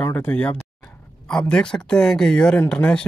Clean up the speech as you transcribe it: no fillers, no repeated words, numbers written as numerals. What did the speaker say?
Account है तो ये आप देख सकते हैं कि your international.